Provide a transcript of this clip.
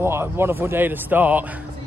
What a wonderful day to start.